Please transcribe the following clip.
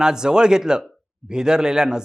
जवळ घेतलं. भेदरलेल्या.